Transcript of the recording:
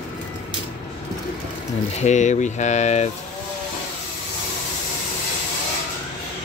And here we have